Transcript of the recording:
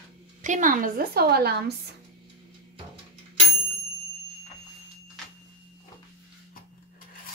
Qiymamizni solamiz.